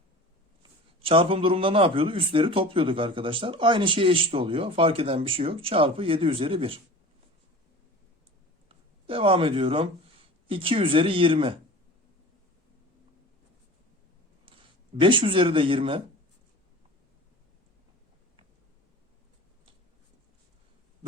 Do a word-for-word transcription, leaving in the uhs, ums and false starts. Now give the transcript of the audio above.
Çarpım durumunda ne yapıyordu? Üstleri topluyorduk arkadaşlar. Aynı şey eşit oluyor. Fark eden bir şey yok. Çarpı yedi üzeri bir. Devam ediyorum. iki üzeri yirmi. beş üzeri de yirmi.